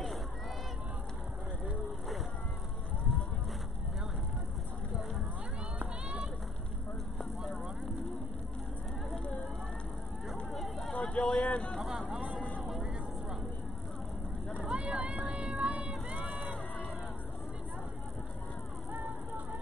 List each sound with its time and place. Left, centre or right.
6.0 s run: right
11.0 s vehicle: left
14.7 s vehicle: right
16.2 s crowd: right
18.9 s vehicle: right